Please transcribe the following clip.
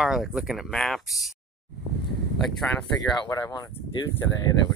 Like looking at maps, like trying to figure out what I wanted to do today that would